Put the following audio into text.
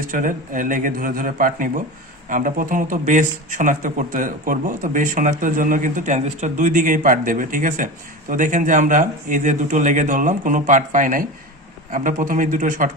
ট্রানজিস্টরের লেগে ধরে ধরে পার্ট নিব। আমরা প্রথমত বেস শনাক্ত করব। তো বেস শনাক্তের জন্য কিন্তু ট্রানজিস্টর দুই দিকেই পার্ট দেবে, ঠিক আছে। তো দেখেন যে আমরা এই যে দুটো লেগে ধরলাম, কোনো পার্ট পাই নাই। আমরা প্রথমে দুটো শর্ট